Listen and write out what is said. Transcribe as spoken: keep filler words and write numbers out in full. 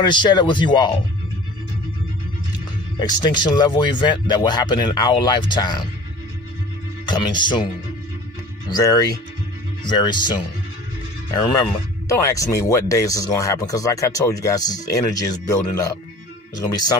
To share that with you all. Extinction level event that will happen in our lifetime. Coming soon. Very, very soon. And remember, don't ask me what days is gonna happen, 'cause like I told you guys, this energy is building up. There's gonna be some.